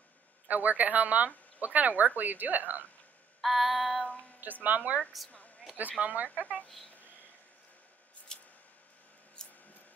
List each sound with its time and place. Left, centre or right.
0.5 s speech: right
3.3 s child singing: centre
4.4 s speech: right
8.3 s a sound: centre